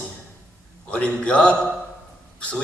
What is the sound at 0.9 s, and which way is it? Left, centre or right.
Speech, left.